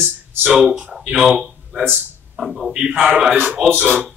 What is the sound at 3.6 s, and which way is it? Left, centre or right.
Speech, right.